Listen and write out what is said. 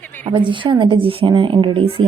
അപ്പോൾ ജിഷ വന്നിട്ട് ജിഷനെ ഇൻട്രൊഡ്യൂസ്.